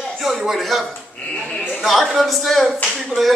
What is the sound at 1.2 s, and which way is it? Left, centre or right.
Speech, left.